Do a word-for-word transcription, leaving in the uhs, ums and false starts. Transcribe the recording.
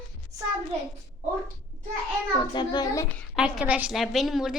Sabret. Orta en altında Burada böyle arkadaşlar, benim burada.